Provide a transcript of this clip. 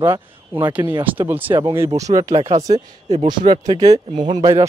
আমরা ওনাকে নিয়ে আসতে বলছি এবং এই বসুরহাট লেখা আছে, এই বসুরহাট থেকে মোহন ভাইরা